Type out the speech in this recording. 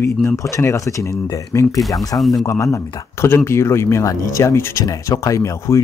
있는 포천에 가서 지냈는데 명필 양상 등과 만납니다. 토정 비율로 유명한 이지함이 추천해 조카이며 후일